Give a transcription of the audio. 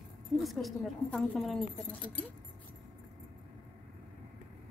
Hindi mas customer. Ang pangit naman ng meter na to.